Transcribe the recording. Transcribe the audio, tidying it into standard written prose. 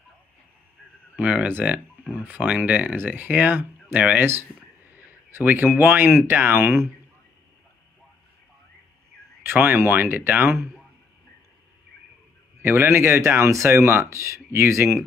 Where is it? We'll find it. Is it here? There it is. So we can wind down, try and wind it down. It will only go down so much using